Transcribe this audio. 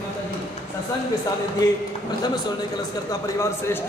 माता जी सत्संग सानिध्य प्रथम स्वर्ण कलशकर्ता परिवार श्रेष्ठ।